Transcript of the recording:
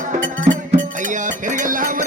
అయ్యా పెరిగెల్లా.